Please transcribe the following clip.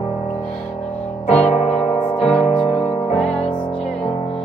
Didn't even stop to question.